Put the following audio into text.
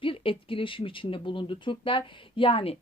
Bir etkileşim içinde bulundu Türkler. Yani.